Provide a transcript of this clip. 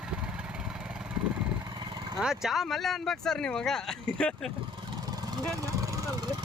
ಹಾಂ, ಚಾ ಮಲ್ಲೆ ಅನ್ಬೇಕು ಸರ್ ನೀವಾಗ.